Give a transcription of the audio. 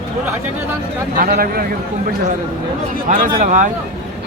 ভাড়া লাগবে না, কিন্তু কম বেশি ভাড়া ভাড়া ভাই।